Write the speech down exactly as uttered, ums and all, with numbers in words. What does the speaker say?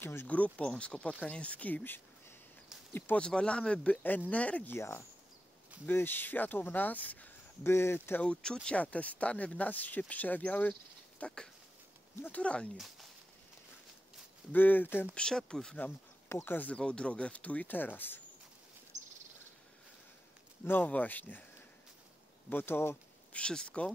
Jakimś grupą, spotkaniem z kimś i pozwalamy, by energia, by światło w nas, by te uczucia, te stany w nas się przejawiały tak naturalnie. By ten przepływ nam pokazywał drogę w tu i teraz. No właśnie, bo to wszystko.